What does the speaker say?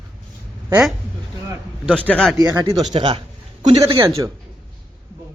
হ্যাঁ, 10 টাকা আটি, এক আটি 10 টাকা। কোন জায়গা থেকে আনছো?